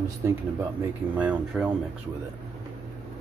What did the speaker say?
I was thinking about making my own trail mix with it.